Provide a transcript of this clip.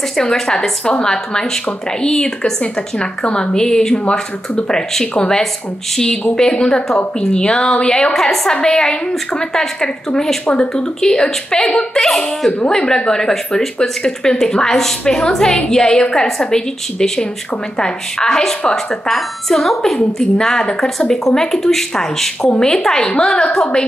Vocês tenham gostado desse formato mais descontraído, que eu sento aqui na cama mesmo, mostro tudo pra ti, converso contigo, pergunto a tua opinião. E aí eu quero saber aí nos comentários, quero que tu me responda tudo que eu te perguntei. Eu não lembro agora quais foram as coisas que eu te perguntei, mas perguntei. E aí eu quero saber de ti, deixa aí nos comentários a resposta, tá? Se eu não perguntei nada, eu quero saber como é que tu estás. Comenta aí. Mano, eu tô bem.